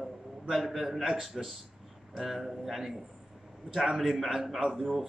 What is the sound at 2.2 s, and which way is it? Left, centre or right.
A man's voice, centre.